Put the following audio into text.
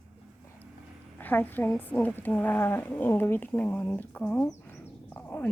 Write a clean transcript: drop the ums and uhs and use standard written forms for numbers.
Hi friends, இங்கே பார்த்தீங்களா, எங்கள் வீட்டுக்கு நாங்கள் வந்திருக்கோம்.